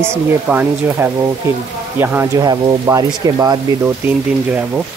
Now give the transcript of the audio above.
इसलिए पानी जो है वो फिर यहाँ जो है वो बारिश के बाद भी 2-3 दिन जो है वो।